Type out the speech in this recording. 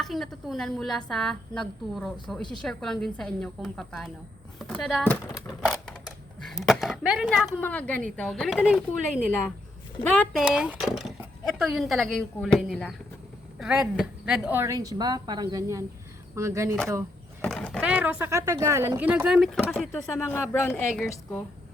Aking natutunan mula sa nagturo. So, isi-share ko lang din sa inyo kung paano. Tada! Meron na akong mga ganito. Ganito na yung kulay nila. Dati, ito yun talaga yung kulay nila. Red. Red orange ba? Parang ganyan. Mga ganito. Pero sa katagalan, ginagamit ko kasi ito sa mga brown eggers ko.